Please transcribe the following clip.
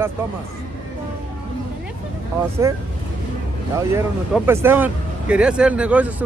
Las tomas. ¿Con teléfono? ¿Ah, sí? Ya oyeron, el compa Esteban quería hacer el negocio.